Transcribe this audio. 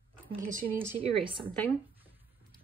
in case you need to erase something.